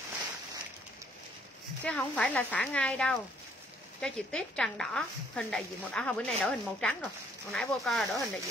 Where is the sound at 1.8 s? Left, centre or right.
Centre.